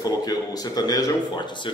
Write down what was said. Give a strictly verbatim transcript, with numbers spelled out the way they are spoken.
Falou que o sertanejo é um forte. O